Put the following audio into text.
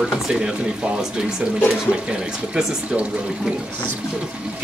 Work in St. Anthony Falls doing sedimentation mechanics, but this is still really cool.